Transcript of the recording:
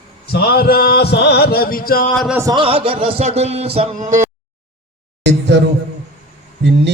సారా సార విచార సాగర సడుల్ సన్ను. ఇద్దరు పిన్ని.